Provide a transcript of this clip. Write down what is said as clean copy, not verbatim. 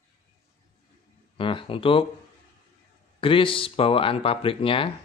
Nah, untuk grease bawaan pabriknya.